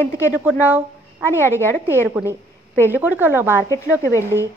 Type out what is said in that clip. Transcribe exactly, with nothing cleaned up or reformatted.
ఎందుకు ఎన్నుకున్నావు అని అడిగాడు తేరుకుని. పెళ్లి కొడుకుల మార్కెట్లోకి వెళ్ళి.